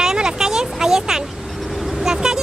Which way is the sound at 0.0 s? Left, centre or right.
Centre.